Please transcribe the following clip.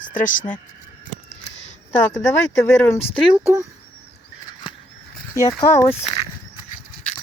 Страшне. Так, давайте вирвемо стрілку, яка ось.